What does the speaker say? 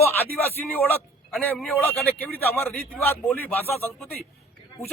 આદિવાસીની ઓળખ અને એમની ઓળખ અને કેવી રીતે અમારી રીત રિવાજ, બોલી, ભાષા, સંસ્કૃતિ.